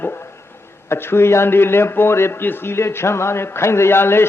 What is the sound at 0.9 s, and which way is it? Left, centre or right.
A man's voice, left.